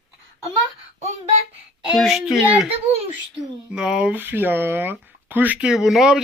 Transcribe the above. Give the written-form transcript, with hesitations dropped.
Ama onu ben bir Kuş tüyü. yerde bulmuştum. Of ya. Kuş tüyü bu. Ne yapacağız?